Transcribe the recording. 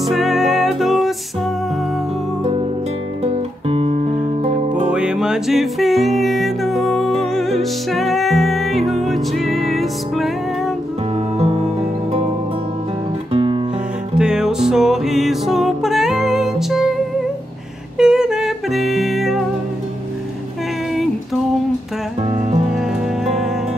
Sedução, poema divino, cheio de esplendor. Teu sorriso prende, inebria, entontece.